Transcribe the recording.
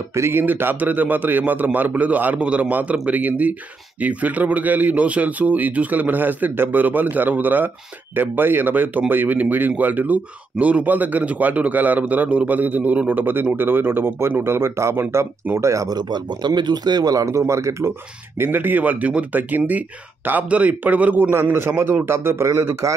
పెరిగింది. టాప్ ధర అయితే మాత్రం ఏమాత్రం మార్పు లేదు, ఆరంభ ధర మాత్రం పెరిగింది. ఈ ఫిల్టర్ బుడికాయలు, ఈ నో సేల్స్, ఈ జ్యూస్ కాయలు మినహాయిస్తే 70 రూపాయల నుంచి ఆరంభ ధర 70, 80, 90 ఇవన్నీ మీడియం క్వాలిటీలు. 100 రూపాయల దగ్గర నుంచి క్వాలిటీ ఉన్న కాయలు ఆరంభ ధర 100 రూపాయల దగ్గర నుంచి 100, 110, 120, 130, 140, టాప్ అంట 150 రూపాయలు. మొత్తం మీద చూస్తే వాళ్ళ అనంతపురం మార్కెట్లో నిన్నటికి వాళ్ళ దిగుమతి తగ్గింది. టాప్ ధర ఇప్పటి వరకు ఉన్న అందిన సమాచారం టాప్ ధర పెరగలేదు. కానీ.